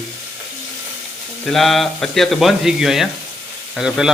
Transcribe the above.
પેલા અત્યારે તો બંધ થઈ ગયું અહીંયા, અગર પેલા.